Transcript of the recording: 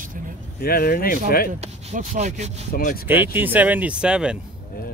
In it. Yeah, their names, right? Looks like it. Someone like 1877. Yeah.